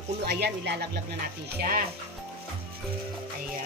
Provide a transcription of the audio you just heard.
Kulo, ayan, ilalaglag na natin siya. Ayan.